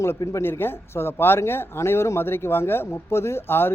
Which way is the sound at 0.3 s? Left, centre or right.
Left.